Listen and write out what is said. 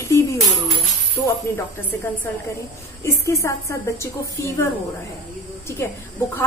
भी हो रही है तो अपने डॉक्टर से कंसल्ट करें। इसके साथ साथ बच्चे को फीवर हो रहा है, ठीक है, बुखार।